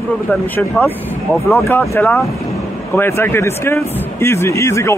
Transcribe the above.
Mit einem schönen Pass auf locker, Teller. Guck mal, jetzt zeigt er die Skills. Easy, easy go.